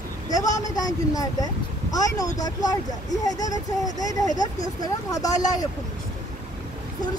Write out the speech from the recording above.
Devam eden günlerde aynı odaklarca İHD ve ÇHD'yi de hedef gösteren haberler yapılmıştır.